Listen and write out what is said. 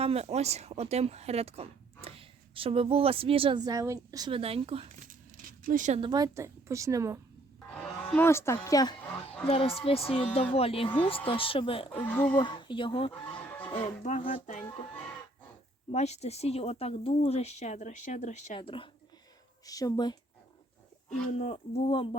Саме ось отим рядком, щоб була свіжа зелень швиденько. Ну що, давайте почнемо. Ну ось так, я зараз висію доволі густо, щоб було його багатенько. Бачите, сію отак дуже щедро, щедро, щедро, щоб іменно було.